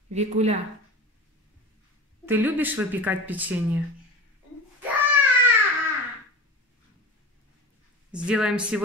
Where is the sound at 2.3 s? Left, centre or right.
Centre.